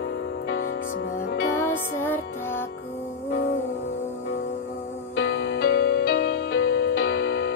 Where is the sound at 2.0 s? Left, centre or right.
Centre.